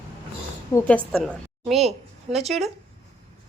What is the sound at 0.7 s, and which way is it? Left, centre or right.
Speech, centre.